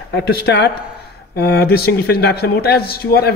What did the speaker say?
To start this single phase induction motor, as you are